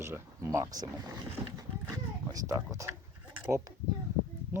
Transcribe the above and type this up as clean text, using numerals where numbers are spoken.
Максимум. Ось так от. Оп. Ну,